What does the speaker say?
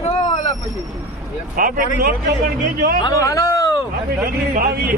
આપણે નોટ તો પણ કહેજો. હાલો હાલો. આપણે ઢગલી ભાવી.